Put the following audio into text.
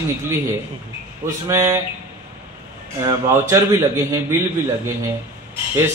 निकली है, उसमें वाउचर भी लगे हैं, बिल भी लगे हैं।